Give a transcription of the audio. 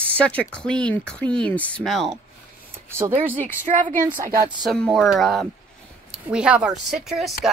Such a clean, clean smell. So there's the Xtravagance. I got some more. We have our citrus.